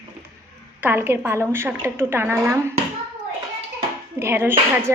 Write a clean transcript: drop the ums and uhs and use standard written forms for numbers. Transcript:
কালকের পালং শাকটা একটু টানালাম, ঢেঁড়স ভাজা।